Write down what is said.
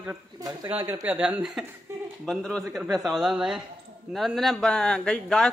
भक्तगण कृपया ध्यान दें, बंदरों से कृपया सावधान रहें। नरेंद्र ने गाय।